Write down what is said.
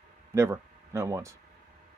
Never. Not once.